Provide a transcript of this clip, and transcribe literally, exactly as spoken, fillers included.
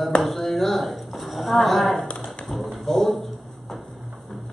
By saying aye. Aye. Those opposed?